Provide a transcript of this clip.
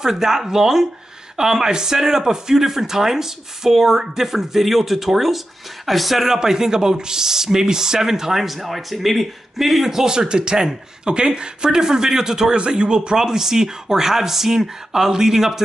For that long. I've set it up a few different times for different video tutorials. I've set it up, I think, about maybe 7 times now, I'd say, maybe even closer to 10, okay? For different video tutorials that you will probably see or have seen leading up to